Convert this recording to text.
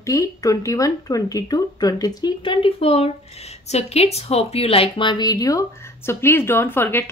20, 21, 22, 23, 24. So kids, hope you like my video. So please don't forget.